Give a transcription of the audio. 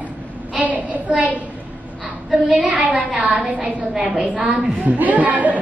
And it's like, the minute I left that office, I took that brace off because